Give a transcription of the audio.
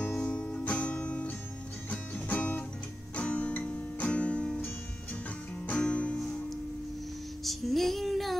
Shaning na.